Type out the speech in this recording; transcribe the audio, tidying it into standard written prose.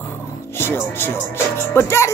Chill, chill, chill. But that